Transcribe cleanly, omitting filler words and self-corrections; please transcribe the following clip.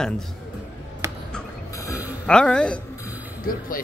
All right. Good place.